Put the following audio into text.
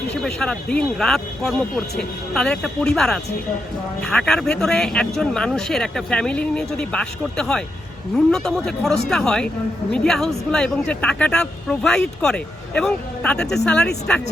হিসেবে সারা দিন রাত কর্ম করছে, তাদের একটা পরিবার আছে। ঢাকার ভেতরে একজন মানুষের একটা ফ্যামিলি নিয়ে যদি বাস করতে হয়, ন্যূনতম যে খরচটা হয় মিডিয়া হাউসগুলো এবং যে টাকাটা প্রোভাইড করে এবং তাদের যে স্যালারি স্ট্রাকচার।